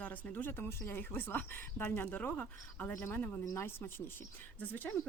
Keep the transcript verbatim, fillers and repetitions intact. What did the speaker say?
Зараз не дуже, тому що я їх везла, дальня дорога, але для мене вони найсмачніші. Зазвичай ми